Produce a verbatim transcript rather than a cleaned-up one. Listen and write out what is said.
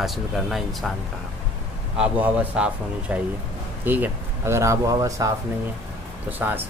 हासिल करना इंसान का हक़। आबो हवा साफ़ होनी चाहिए, ठीक है। अगर आबो हवा साफ़ नहीं है तो सांस।